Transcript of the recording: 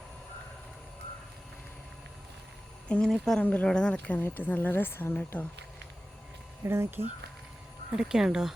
ഇങ്ങനെ ഈ പറമ്പിലൂടെ നടക്കാനായിട്ട് നല്ല രസമാണ് കേട്ടോ. ഇവിടെ നോക്കി, അടയ്ക്കാണ്ടോ?